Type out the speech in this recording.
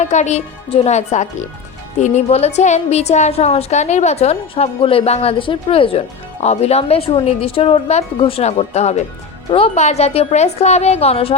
কারী Zonayed Psaki. তিনি বলেছেন, বিচার, সংস্কার, নির্বাচন সবগুলোই বাংলাদেশের প্রয়োজন। অবিলম্বে সুনির্দিষ্ট রোডম্যাপ ঘোষণা করতে হবে। রোববার জাতীয় প্রেস ক্লাবে।